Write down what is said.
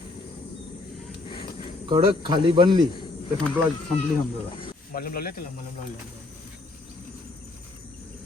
कडक खाली बनली ते संपला, संपली समजा. मलम लावले त्याला, मलम लावले.